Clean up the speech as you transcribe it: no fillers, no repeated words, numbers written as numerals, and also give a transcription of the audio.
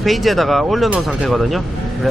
페이지에다가 올려놓은 상태거든요.